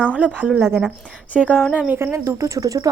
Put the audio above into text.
হলে ভালো লাগে না। সেই কারণে আমি এখানে দুটো ছোটো ছোটো।